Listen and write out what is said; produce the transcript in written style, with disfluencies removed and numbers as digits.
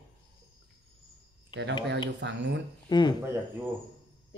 แต่เราไปเอาอยู่ฝั่งนู้น บ่อยากอยู่